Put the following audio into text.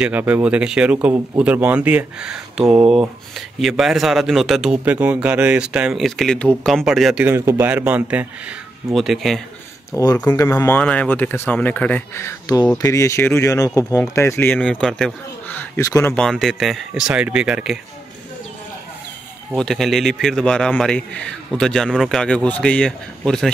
जगह पे। वो देखें शेरू को उधर बांध दिया, तो ये बाहर सारा दिन होता है धूप पे, क्योंकि घर इस टाइम इसके लिए धूप कम पड़ जाती है तो हम इसको बाहर बांधते हैं। वो देखें, और क्योंकि मेहमान आए वो देखें सामने खड़े हैं, तो फिर ये शेरू जो है ना उसको भौंकता है, इसलिए नहीं करते इसको ना बांध देते हैं इस साइड पे करके। वो देखें लेली फिर दोबारा हमारी उधर जानवरों के आगे घुस गई है और इसने।